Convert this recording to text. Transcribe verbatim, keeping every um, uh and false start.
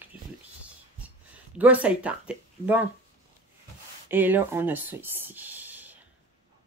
Gars, ça y tentait. Bon. Et là, on a ça ici.